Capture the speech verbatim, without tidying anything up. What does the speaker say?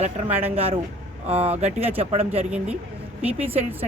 Collector madam గారు ఆ, గట్టిగా చెప్పడం జరిగింది. పీపీ.